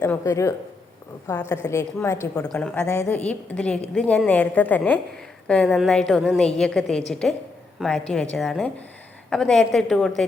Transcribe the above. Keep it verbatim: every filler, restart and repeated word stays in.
നമുക്കൊരു പാത്രത്തിലേക്ക് മാറ്റി കൊടുക്കണം. അതായത് ഈ ഇതിലേക്ക് ഇത് ഞാൻ നേരത്തെ തന്നെ നന്നായിട്ടൊന്ന് നെയ്യൊക്കെ തേച്ചിട്ട് മാറ്റി വെച്ചതാണ്. അപ്പോൾ നേരത്തെ ഇട്ട് കൊടുത്ത.